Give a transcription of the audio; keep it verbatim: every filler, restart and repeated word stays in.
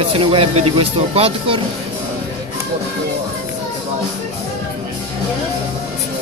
Versione web di questo quad-core.